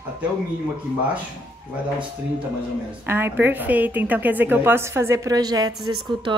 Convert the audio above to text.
Até o mínimo aqui embaixo, que vai dar uns 30 mais ou menos. Ai, perfeito. Então quer dizer que eu posso fazer projetos escultóricos.